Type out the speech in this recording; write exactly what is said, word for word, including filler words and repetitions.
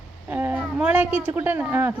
മോളെ കിച്ചുക്കുട്ടൻ ആ.